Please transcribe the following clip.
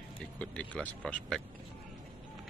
Ikut di kelas prospek.